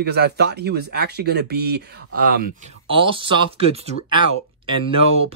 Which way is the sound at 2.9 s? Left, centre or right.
Centre.